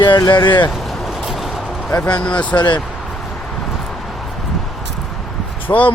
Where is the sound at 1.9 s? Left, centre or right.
Centre.